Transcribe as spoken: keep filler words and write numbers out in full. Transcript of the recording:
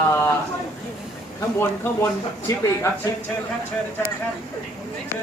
ข้างบนข้างบนชิดไปอีกครับชิด เชิญครับเชิญอาจารย์ครับ